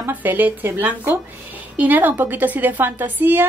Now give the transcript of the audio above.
Celeste, blanco. Y nada, un poquito así de fantasía.